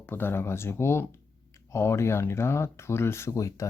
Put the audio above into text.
보다라 가지고 are이 아니라 do를 쓰고 있다.